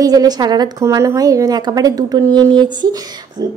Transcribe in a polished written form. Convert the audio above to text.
গেলে সারা রাত ঘুমানো হয়, এই জন্য একেবারে দুটো নিয়ে নিয়েছি।